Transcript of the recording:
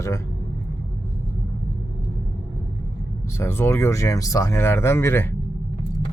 Zor göreceğimiz sahnelerden biri.